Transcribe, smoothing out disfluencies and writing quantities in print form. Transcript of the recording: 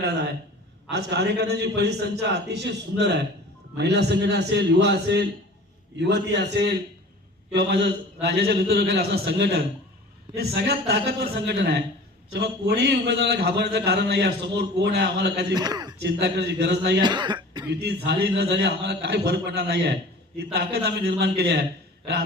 आहे. आज कार्यकर्त्यांची परिसंख्या अतिशय सुंदर आहे. महिला संघटना असेल, युवा असेल, युवती असेल किंवा माझं राजाच्या नेतृत्वाखाली असं संघटन, हे सगळ्यात ताकदवर संघटन आहे. त्यामुळे कोणीही उमेदवाराला घाबरण्याचं कारण नाही आहे. समोर कोण आहे आम्हाला काही चिंता करण्याची गरज नाही आहे. युती झाली न झाली आम्हाला काय फरक पडणार नाही आहे. ही ताकद आम्ही निर्माण केली आहे. कारण.